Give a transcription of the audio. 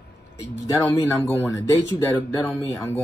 That don't mean I'm going to want to date you. That don't mean I'm going.